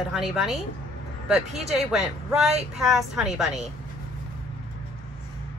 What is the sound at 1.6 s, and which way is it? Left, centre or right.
Speech, centre.